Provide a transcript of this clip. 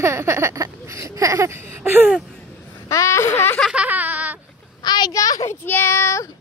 I got you.